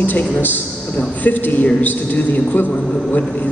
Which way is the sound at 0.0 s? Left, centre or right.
Left.